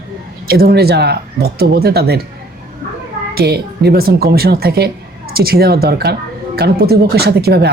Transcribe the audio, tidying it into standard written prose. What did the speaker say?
এ ধরনের যারা বক্তব্য দেয় তাদেরকে নির্বাচন কমিশনার থেকে চিঠি দেওয়া দরকার, কারণ প্রতিপক্ষের সাথে কীভাবে।